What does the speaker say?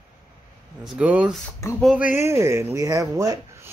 Let's go scoop over here, and we have what?